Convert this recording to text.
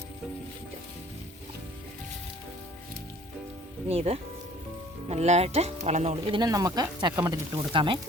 ഇനി ഇത് നല്ലതായിട്ട് വളർന്നോളും. ഇതിന് നമുക്ക് ചക്കമട്ടിലിട്ട് കൊടുക്കാമേ.